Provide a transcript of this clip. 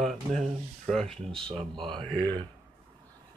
Lightning crashed inside my head.